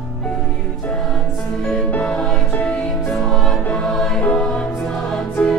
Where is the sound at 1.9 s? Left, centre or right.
Centre.